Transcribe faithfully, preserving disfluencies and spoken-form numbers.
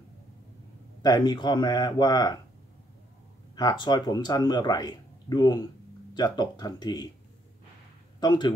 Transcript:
แต่มีข้อแม้ว่า หากซอยผมสั้นเมื่อไหร่ดวงจะตกทันที ต้องถือ